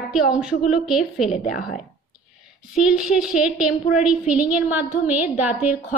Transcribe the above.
অংশগুলোকে ফেলে দেওয়া হয়। সিল শেষে টেম্পোরারি ফিলিংয়ের মাধ্যমে দাঁতের।